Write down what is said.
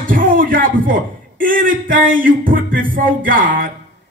Told y'all before, anything you put before God,